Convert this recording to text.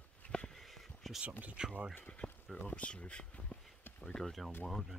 Just something to try, but obviously if they go down well, then.